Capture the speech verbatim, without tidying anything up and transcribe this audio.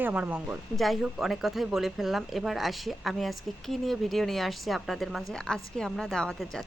আমার মঙ্গল। যাই হোক, অনেক কথাই বলে ফেললাম। এবার আসি আমি আজকে কি নিয়ে ভিডিও নিয়ে আসছি আপনাদের মাঝে। আজকে আমরা দাওয়াতে যাচ্ছি।